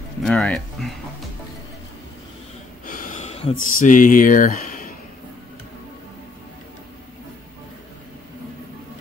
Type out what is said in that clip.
All right. Let's see here.